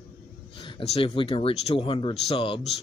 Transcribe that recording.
And see if we can reach 200 subs.